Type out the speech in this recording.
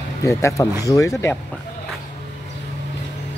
Tác phẩm rối rất đẹp.